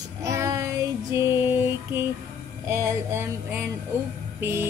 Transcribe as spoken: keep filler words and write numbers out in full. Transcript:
I, J, K, L, M, N, O, P.